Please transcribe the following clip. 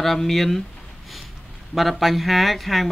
មានបាទបញ្ហាខាង។